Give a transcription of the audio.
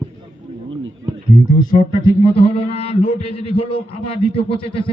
কিন্তু শটটা ঠিক মতো হলো না, লো ট্রেজেডি হলো। আবার দ্বিতীয় প্রচেষ্টা।